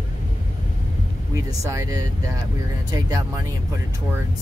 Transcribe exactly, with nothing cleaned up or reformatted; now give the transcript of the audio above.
We decided that we were gonna take that money and put it towards